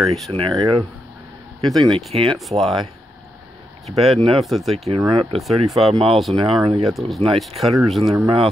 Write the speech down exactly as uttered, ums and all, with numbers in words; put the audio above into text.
Scenario. Good thing they can't fly. It's bad enough that they can run up to thirty-five miles an hour and they got those nice cutters in their mouth.